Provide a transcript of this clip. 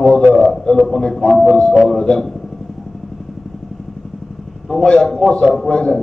Was a telephonic conference call with him. To my utmost surprise and